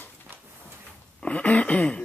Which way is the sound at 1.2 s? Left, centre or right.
Left.